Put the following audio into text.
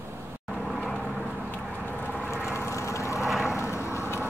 (no speech)